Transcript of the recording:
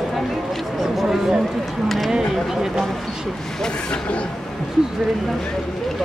Pour noter qui on est et puis être dans le fichier. Vous allez bien.